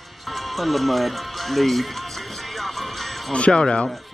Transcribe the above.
Puddle of Mudd lead. Shout out.